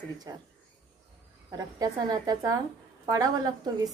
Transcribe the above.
विचार. रक्ताचा नात्याचा पाडावा लागतो.